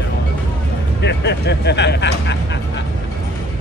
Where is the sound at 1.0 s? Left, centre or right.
Left.